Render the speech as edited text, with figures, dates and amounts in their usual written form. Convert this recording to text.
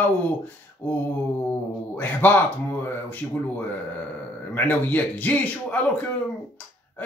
واحباط واش يقولوا معنويات الجيش، alors que.